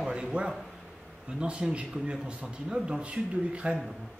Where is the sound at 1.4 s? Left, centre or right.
Right.